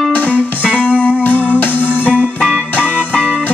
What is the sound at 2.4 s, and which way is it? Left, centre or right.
Music, centre.